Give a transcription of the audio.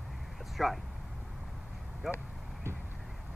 Let's try. Go.